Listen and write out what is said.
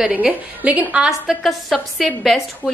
करेंगे, लेकिन आज तक का सबसे बेस्ट होली।